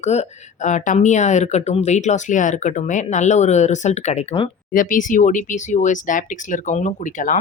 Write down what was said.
டம்மியாக இருக்கட்டும், வெயிட் லாஸ்லேயா இருக்கட்டுமே நல்ல ஒரு ரிசல்ட் கிடைக்கும். இதை பிசிஓடி, பிசிஓஎஸ், டயபெட்டிக்ஸில் இருக்கவங்களும் குடிக்கலாம்.